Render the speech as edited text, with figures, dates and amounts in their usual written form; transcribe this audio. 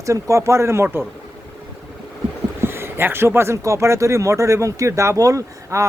কপারের মোটর, 100% কপারের তৈরি মোটর এবং কি ডাবল।